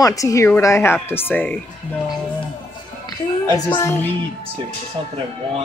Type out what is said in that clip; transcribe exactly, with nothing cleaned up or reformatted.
Want to hear what I have to say. No. I just need to. It's not that I want.